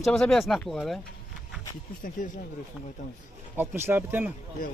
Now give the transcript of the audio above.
Qancha bo'lsa berasiz naqd pulga? 70dan kelishamiz, bir so'mga aytamiz. 60lar bitami? Yo'q.